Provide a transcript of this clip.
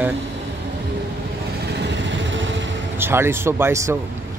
4600 2200।